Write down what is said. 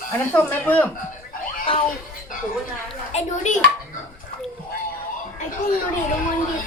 เอาน้ำส้มไหมปื้ม เอา ไอ้ดูดิ ไอ้กุ้งดูดิลงมันดิ